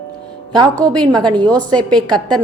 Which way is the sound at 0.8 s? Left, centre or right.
Centre.